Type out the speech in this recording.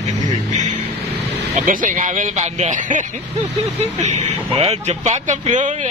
Aku sing ngawil panda. Wah, cepat bro.